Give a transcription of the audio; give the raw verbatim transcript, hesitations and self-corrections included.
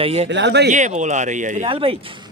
चाहिए। बिलाल भाई। ये बॉल आ रही है जी। बिलाल भाई।